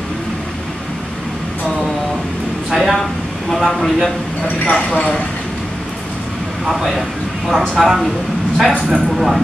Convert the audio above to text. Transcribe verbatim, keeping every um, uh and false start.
Uh, saya malah melihat ketika ke apa ya, orang sekarang gitu, saya sembilan puluhan.